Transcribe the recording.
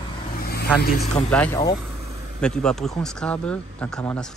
Pannendienst kommt gleich auch mit Überbrückungskabel, dann kann man das